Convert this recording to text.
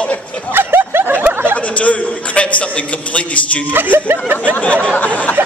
What am I going to do? Grab something completely stupid.